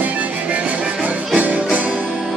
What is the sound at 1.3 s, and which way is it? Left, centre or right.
Music, right.